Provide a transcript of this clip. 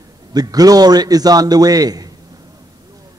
The glory is on the way.